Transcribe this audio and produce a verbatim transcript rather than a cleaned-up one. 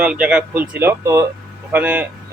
এক জায়গায় খুলছিল, তো ওখানে।